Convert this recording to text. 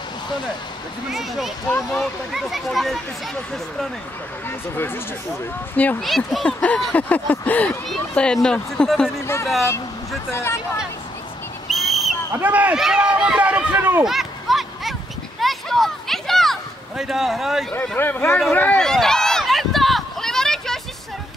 Dostane. Kdyby si šel kolmo, tak je to v pohodě, ty si šel ze strany. Jo. To je jedno. Připravený modrá, můžete. A jdeme, celá modrá dopředu! Hraj dál, hraj. Hraj, hraj, hraj!